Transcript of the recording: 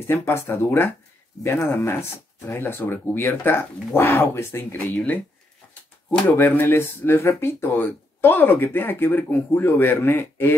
Está en pasta dura. Vean nada más. Trae la sobrecubierta. ¡Wow! Está increíble. Julio Verne, les repito, todo lo que tenga que ver con Julio Verne.